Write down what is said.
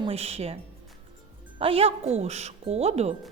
Ще. А яку шкоду